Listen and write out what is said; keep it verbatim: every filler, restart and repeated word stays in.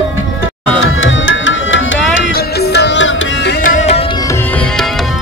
(no speech)